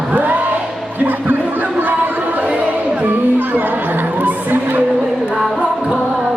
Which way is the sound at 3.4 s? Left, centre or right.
Right.